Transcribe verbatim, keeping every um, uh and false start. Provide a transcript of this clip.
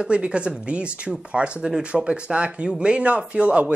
Because of these two parts of the nootropic stack, you may not feel a